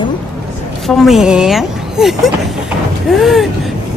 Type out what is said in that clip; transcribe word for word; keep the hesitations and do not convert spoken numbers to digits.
For me.